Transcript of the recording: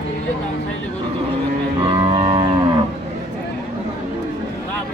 দাম চাইলে গরু।